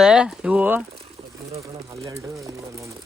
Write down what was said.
ಇವು. 12, ಇವು ಒಂದೊಂದು.